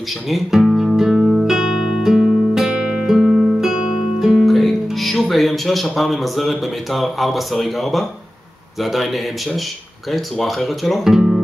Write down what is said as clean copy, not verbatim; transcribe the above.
שני. אוקיי, שוב AM6, הפעם עם הזרת במיתר 4 סריג 4, זה עדיין AM6, אוקיי, צורה אחרת שלו.